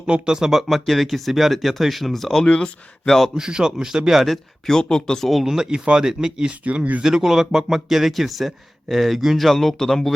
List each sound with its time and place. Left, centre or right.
0.3 s speech: centre
0.7 s speech: centre
2.4 s speech: left
3.3 s speech: centre
4.6 s speech: centre
5.3 s speech: centre
9.5 s speech: centre